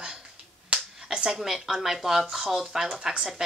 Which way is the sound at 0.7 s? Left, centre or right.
Right.